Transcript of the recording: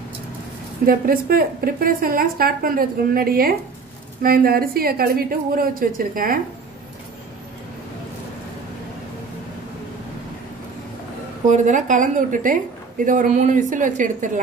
இந்த ப்ரிப்ரேஷன்லாம் ஸ்டார்ட் பண்ணுறதுக்கு முன்னாடியே நான் இந்த அரிசியை கழுவிட்டு ஊற வச்சு வச்சுருக்கேன். ஒரு தடவை கலந்து விட்டுட்டு இதை ஒரு 3 விசில் வச்சு எடுத்துடலாம்.